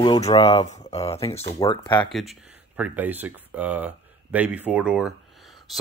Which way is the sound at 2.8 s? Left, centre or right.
Centre.